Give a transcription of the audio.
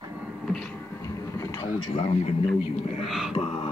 I told you, I don't even know you, man.